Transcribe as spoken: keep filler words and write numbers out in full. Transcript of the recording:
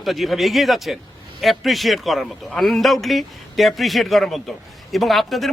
যেভাবে এগিয়ে যাচ্ছেন, অ্যাপ্রিসিয়েট করার মতো, আনডাউটলি অ্যাপ্রিসিয়েট করার মতো। এবং আপনাদের।